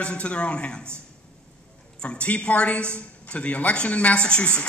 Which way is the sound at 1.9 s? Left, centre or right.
Left.